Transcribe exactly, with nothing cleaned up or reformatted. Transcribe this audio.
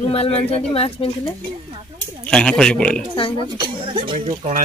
ରୁମାଲ ବାନ୍ଧିଛନ୍ତି, ମାସ୍କ ପିନ୍ଧିଥିଲେ। ସାଙ୍ଗେ ସାଙ୍ଗେ ଖସି ପଳେଇଲେ। ସାଙ୍ଗେ ସାଙ୍ଗେ।